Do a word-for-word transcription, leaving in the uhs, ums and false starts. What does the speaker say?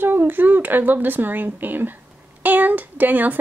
So cute! I love this marine theme. And Danielle